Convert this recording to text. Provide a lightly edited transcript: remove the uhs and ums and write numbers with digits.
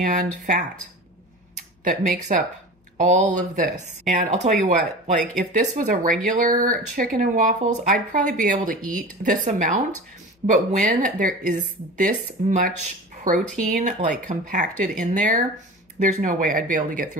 And fat that makes up all of this. And I'll tell you what, like if this was a regular chicken and waffles, I'd probably be able to eat this amount. But when there is this much protein like compacted in there, there's no way I'd be able to get through.